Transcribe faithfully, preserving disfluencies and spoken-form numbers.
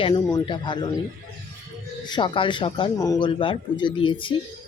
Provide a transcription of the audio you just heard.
কেন মনটা ভালো নেই। সকাল সকাল মঙ্গলবার পুজো দিয়েছি।